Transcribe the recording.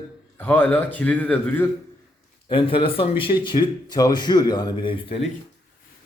Hala kilidi de duruyor. Enteresan bir şey, kilit çalışıyor yani bir de üstelik.